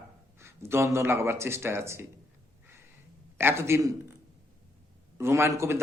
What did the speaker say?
দ্বন্দ্ব লাগাবার চেষ্টায় আছে। এতদিন হুমায়ুন কবির।